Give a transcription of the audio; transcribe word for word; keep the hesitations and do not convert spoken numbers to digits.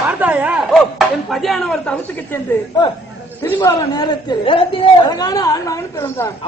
பார்த்தாயா, என் பதியானவர் தவத்துக்கு சென்று திரும்ப வர நேரத்தில் அழகான ஆண்மகன் பிறந்தான்.